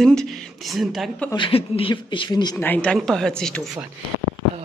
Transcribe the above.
Die sind dankbar, oder nee, ich will nicht, nein, dankbar hört sich doof an.